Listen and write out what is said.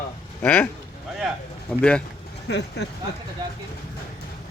ഏ അമ്പിയ.